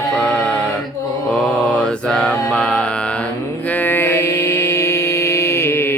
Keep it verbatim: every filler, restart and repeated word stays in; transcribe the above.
கோசமங்கை.